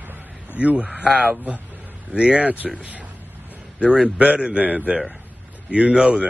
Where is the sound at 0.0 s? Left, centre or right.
Right.